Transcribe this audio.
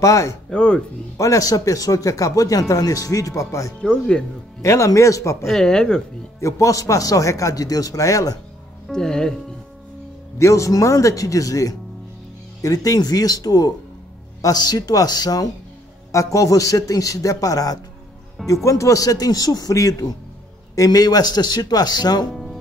Pai, Oi, filho. Olha essa pessoa que acabou de entrar nesse vídeo, papai. Deixa eu ver, meu filho. Ela mesma, papai. É, meu filho. Eu posso passar o recado de Deus para ela? É, filho. Deus manda te dizer. Ele tem visto a situação a qual você tem se deparado e o quanto você tem sofrido em meio a esta situação.